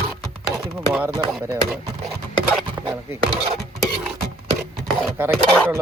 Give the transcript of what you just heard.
പച്ചിപ്പ് മാറുന്നിടം വരെ ഒന്ന് ഇളക്കി കൊടുക്കുക. കറക്റ്റായിട്ടുള്ള.